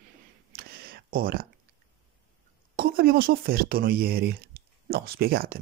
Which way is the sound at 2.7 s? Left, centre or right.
Right.